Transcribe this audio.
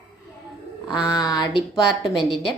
ഡിപ്പാർട്ട്മെൻറ്റിന്റെ.